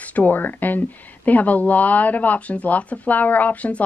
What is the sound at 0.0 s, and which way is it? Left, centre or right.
Speech, left.